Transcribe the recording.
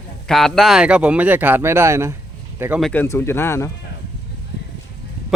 ขาดได้ครับผมไม่ใช่ขาดไม่ได้นะ แต่ก็ไม่เกิน 0.5 เนาะ